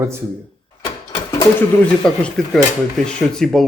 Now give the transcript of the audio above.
Працює. Хочу, друзі, також підкреслити, що ці балони.